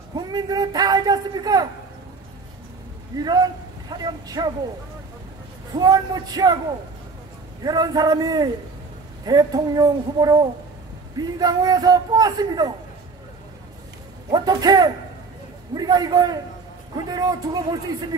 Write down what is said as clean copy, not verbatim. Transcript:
국민들은 다 알지 않습니까? 이런 파렴치하고 후한무치하고 이런 사람이 대통령 후보로 민주당에서 뽑았습니다. 어떻게 우리가 이걸 그대로 두고 볼 수 있습니까?